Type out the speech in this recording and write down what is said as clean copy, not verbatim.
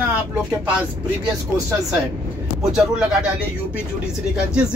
आप लोग के पास प्रीवियस क्वेश्चंस है वो जरूर लगा डालिए यूपी जुडिशरी का, जिस।